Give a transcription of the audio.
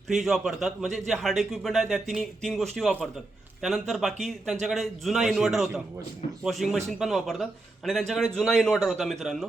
Fridge वापरतात. म्हणजे जे हार्ड इक्विपमेंट आहे त्या तीन तीन गोष्टी वापरतात. त्यानंतर बाकी त्यांच्याकडे जुना इन्व्हर्टर होता, वॉशिंग मशीन पण वापरतात आणि त्यांच्याकडे जुना इन्व्हर्टर होता मित्रांनो.